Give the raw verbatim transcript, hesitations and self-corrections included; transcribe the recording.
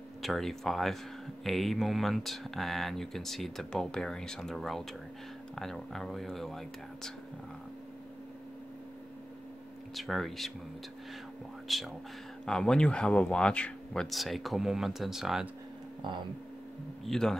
thirty-five A movement, and you can see the ball bearings on the rotor. I don't, I really like that. Uh, it's very smooth watch. So uh, when you have a watch with Seiko movement inside, um, you don't